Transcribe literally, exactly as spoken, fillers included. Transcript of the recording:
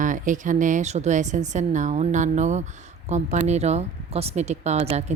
এখানে শুধু এসেন্সের না, অন্যান্য কোম্পানিরও কসমেটিক পাওয়া যায়।